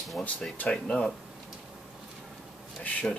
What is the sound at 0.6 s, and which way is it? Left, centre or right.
Speech, centre.